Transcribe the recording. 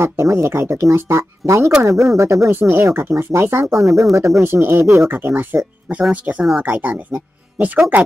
って文字で書いておきました。第2項の分母と分子に A を書きます。第3項の分母と分子に AB を書けます。その式をそのまま書いたんですね。で、四国書い